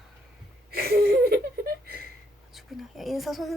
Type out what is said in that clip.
아주 그냥 야, 인사 손.